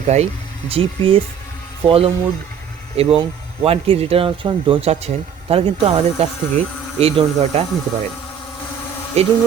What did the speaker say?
GPS, follow mode এবং 1K return option drone চাচ্ছেন, তারা কিন্তু আমাদের কাছ থেকে এই ড্রোন ক্যামেরাটা নিতে পারেন। এই ড্রোন।